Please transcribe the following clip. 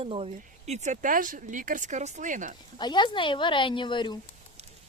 Нові. І це теж лікарська рослина. А я з неї варення варю.